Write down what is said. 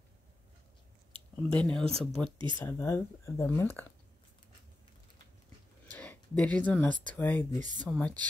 And then I also bought this other milk. The reason as to why there's so much